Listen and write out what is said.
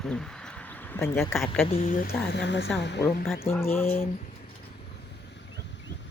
บรรยากาศก็ดีอยู่จ้า ยามมื้อเช้าลมพัดเย็นๆ